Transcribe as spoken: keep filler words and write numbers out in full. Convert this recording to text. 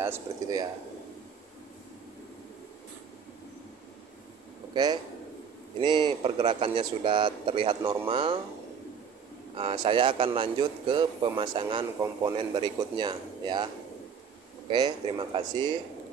Seperti itu ya. Oke, ini pergerakannya sudah terlihat normal. Nah, saya akan lanjut ke pemasangan komponen berikutnya ya. Oke, terima kasih.